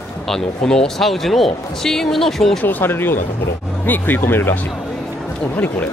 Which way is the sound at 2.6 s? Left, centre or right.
Left.